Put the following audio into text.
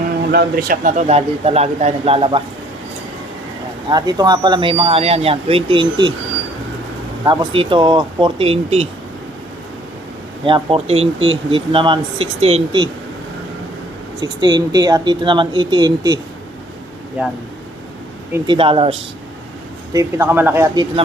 Laundry shop na to dahil dito lagi tayo naglalaba. Ayan. At dito nga pala may mga ano yan, 20 NT. Tapos dito 40 NT. Ayan, 40 NT. Dito naman 60 NT. 60 NT at dito naman 80 NT. Yan. $20. Ito yung pinakamalaki at dito naman.